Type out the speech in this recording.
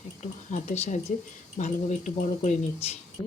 একটু হাতের সাহায্যে ভালোভাবে একটু বড় করে নিচ্ছি।